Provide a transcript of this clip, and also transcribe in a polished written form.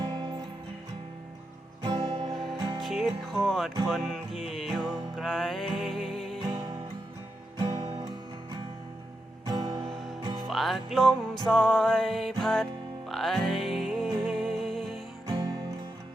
คิดฮอดคนที่อยู่ไกล ฝากลมซอยพัดไป